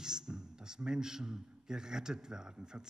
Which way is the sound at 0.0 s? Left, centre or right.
Centre.